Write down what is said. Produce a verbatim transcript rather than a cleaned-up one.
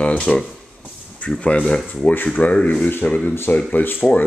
Uh, so if you plan to have to wash your dryer, you at least have an inside place for it.